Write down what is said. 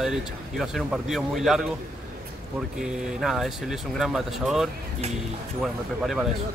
Derecha. Iba a ser un partido muy largo porque nada, él es un gran batallador y bueno, me preparé para eso.